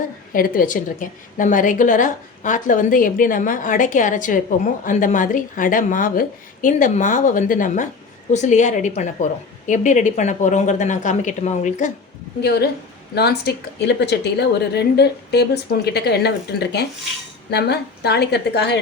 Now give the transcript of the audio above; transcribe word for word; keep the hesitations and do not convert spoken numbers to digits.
எடுத்து வச்சுட்டுருக்கேன். நம்ம ரெகுலராக ஆற்றுல வந்து எப்படி நம்ம அடைக்கி அரைச்சி வைப்போமோ அந்த மாதிரி அடை மாவு. இந்த மாவை வந்து நம்ம உசிலியாக ரெடி பண்ண போகிறோம். எப்படி ரெடி பண்ண போகிறோங்கிறத நான் காமிக்கட்டுமா உங்களுக்கு? இங்கே ஒரு நான்ஸ்டிக் இலுப்பச்சட்டியில் ஒரு ரெண்டு டேபிள் ஸ்பூன் கிட்டக்க எண்ணெய் விட்டுருக்கேன். நம்ம தாளிக்கிறதுக்காக.